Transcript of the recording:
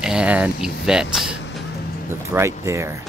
And Yvette lived right there.